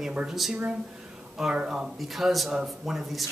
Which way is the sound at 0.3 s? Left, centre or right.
Centre.